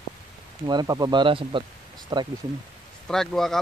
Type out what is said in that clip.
Kemarin Papa Bara sempat strike di sini. Strike 2 kali.